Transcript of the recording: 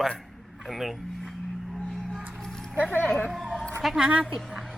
ไปอันหนึ่ง แค่ไหนฮะ แพ็คละ50ค่ะ